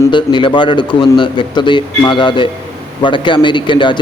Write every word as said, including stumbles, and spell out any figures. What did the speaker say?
എന്ത് നിലപാടെടുക്കുമെന്ന് വ്യക്തമാകാതെ വടക്കേ അമേരിക്കൻ രാജ്യ.